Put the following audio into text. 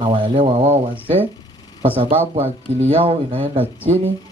Nawaelewa wao wazee, kwa sababu akili yao inaenda chini.